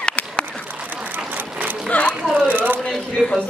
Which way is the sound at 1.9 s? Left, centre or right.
Left.